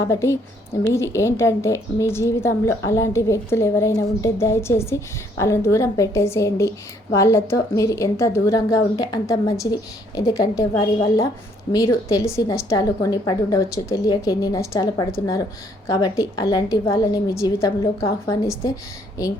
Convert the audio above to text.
కాబట్టి మీరు ఏంటంటే మీ జీవితంలో అలాంటి వ్యక్తులు ఎవరైనా ఉంటే దయచేసి వాళ్ళని దూరం పెట్టేసేయండి. వాళ్ళతో మీరు ఎంత దూరంగా ఉంటే అంత మంచిది. ఎందుకంటే వారి వల్ల మీరు తెలిసి నష్టాలు కొన్ని పడి ఉండవచ్చు, తెలియక ఎన్ని నష్టాలు పడుతున్నారు. కాబట్టి అలాంటి వాళ్ళని మీ జీవితంలోకి ఆహ్వానిస్తే.